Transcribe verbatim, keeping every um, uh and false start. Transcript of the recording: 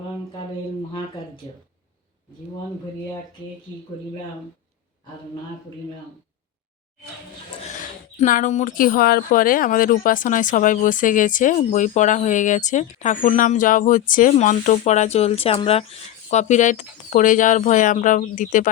মরণকালের মহাকার্য। জীবন ভরিয়া কে কি করিলাম আর না করিলাম। নাড়ু মুড়কি হওয়ার পরে আমাদের উপাসনায় সবাই বসে গেছে, বই পড়া হয়ে গেছে, ঠাকুর নাম জপ হচ্ছে, মন্ত্র পড়া চলছে। আমরা কপিরাইট পড়ে যাওয়ার ভয়ে আমরা দিতে।